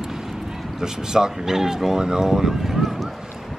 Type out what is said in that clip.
There's some soccer games going on.